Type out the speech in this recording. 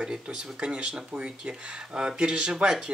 То есть вы, конечно, будете переживать.